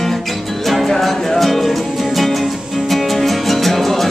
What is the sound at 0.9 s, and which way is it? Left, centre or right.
Music, centre.